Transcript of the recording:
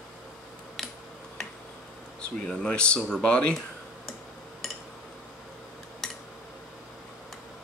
So we get a nice silver body.